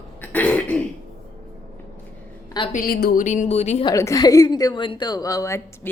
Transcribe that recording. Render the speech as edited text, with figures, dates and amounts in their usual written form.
આ પેલી દોરીને બોરી હળગાવી તે મને તો અવાજ.